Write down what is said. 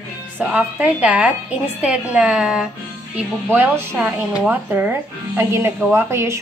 So after that, instead na ibo-boil siya in water, ang ginagawa ko usually